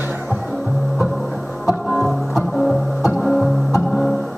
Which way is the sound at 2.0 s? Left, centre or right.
Centre.